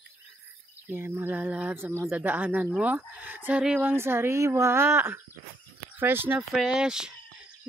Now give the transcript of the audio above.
Yan mga lalabs, ang mga dadaanan mo. Sariwang sariwa. Fresh na fresh.